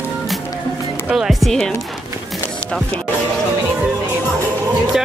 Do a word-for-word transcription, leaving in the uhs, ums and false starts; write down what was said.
Oh, I see him. Stalking. There's so many of the same. There